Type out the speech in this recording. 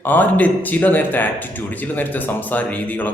ആര്യന്റെ ചില നേരത്തെ ആറ്റിറ്റ്യൂഡ്, ചില നേരത്തെ സംസാര രീതികളൊക്കെ.